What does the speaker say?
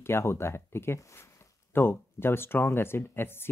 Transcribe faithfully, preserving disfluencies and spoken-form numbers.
क्या होता है, ठीक है। तो जब strong acid H.